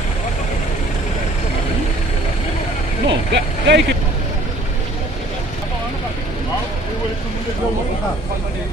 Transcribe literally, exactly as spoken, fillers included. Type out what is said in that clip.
Non, ga gars yi.